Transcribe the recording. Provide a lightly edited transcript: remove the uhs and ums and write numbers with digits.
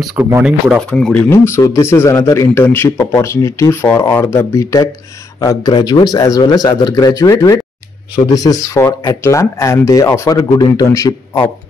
Good morning, good afternoon, good evening. So this is another internship opportunity for all the BTech graduates as well as other graduates. So this is for Atlan, and they offer a good internship.